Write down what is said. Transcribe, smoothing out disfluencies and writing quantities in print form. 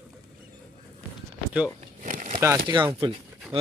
Plastic harmful.